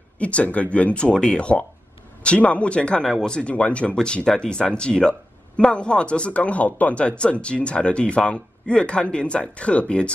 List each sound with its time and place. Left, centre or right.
0.2 s speech: left